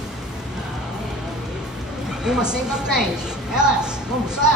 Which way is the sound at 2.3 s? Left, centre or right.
Centre.